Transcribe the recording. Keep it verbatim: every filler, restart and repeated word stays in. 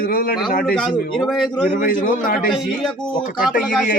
రోజులు నాటేసి మామూలు కాదు. మేము ఇరవై ఐదు రోజుల నుంచి ఇరవై ఐదు రోజులు ఒక కట్ట నాటేసి ఒక కట్ట యూరియాకు కాపలా యూరియా.